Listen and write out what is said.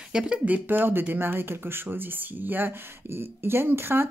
Il y a peut-être des peurs de démarrer quelque chose ici. Il y a une crainte.